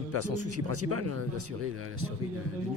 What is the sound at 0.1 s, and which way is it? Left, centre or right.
Speech, right.